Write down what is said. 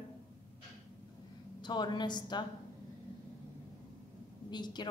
Tar nästa. Viker.